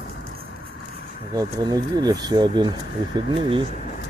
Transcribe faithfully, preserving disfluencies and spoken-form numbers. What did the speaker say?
Завтра неділя, ще один вихідний і.